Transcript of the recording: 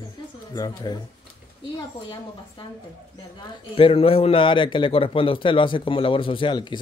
Eso, gracias a Dios. Y apoyamos bastante, ¿verdad? Pero no es una área que le corresponde a usted, lo hace como labor social, quizás.